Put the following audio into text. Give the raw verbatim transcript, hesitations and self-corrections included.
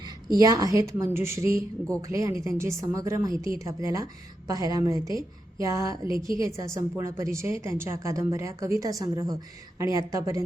या आहेत मंजुश्री गोखले आणि त्यांची समग्र माहिती इथे आपल्याला पाहायला मिळते. या लेखिकेचा संपूर्ण परिचय, त्यांच्या कादंबऱ्या, कविता संग्रह आणि आत्तापर्यंत.